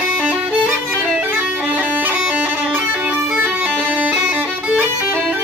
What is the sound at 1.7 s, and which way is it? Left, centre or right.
Bagpipes, right.